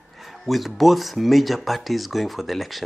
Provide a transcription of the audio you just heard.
With both major parties going for the election.